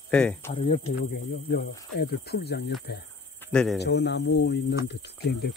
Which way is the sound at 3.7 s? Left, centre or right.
Left.